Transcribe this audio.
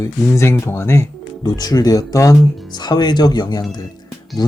인생 동안에 노출되었던 사회적 영향들,